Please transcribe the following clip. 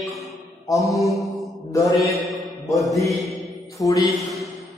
અમુક, દરેક, બધી, થોડીક.